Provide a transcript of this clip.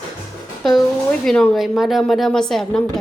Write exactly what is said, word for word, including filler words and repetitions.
เอ้ยพี่น้องเอ้ยมาเด้อมาเด้อมาแซ่บนำกัน.